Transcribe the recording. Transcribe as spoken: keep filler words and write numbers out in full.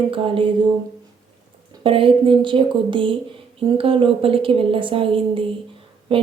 కాలేదు. ప్రయత్నించే కొద్దీ ఇంకా లోపలికి వెళ్ళసాగింది.